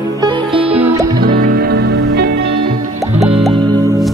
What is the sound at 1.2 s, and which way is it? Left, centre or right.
Music, right.